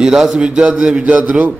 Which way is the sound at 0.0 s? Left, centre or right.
Centre.